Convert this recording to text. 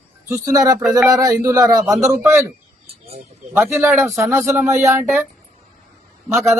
చూస్తున్నారా ప్రజలారా, హిందువులారా, 100 రూపాయలు బతిలాడాం సన్నాసులమయ్యా అంటే మాకు.